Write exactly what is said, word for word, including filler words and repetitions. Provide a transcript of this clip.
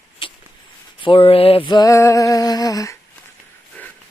Forever.